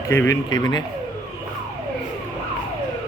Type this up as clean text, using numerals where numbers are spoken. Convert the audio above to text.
কেবিনে।